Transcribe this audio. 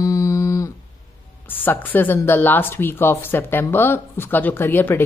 Success in the last week of September. उसका जो career.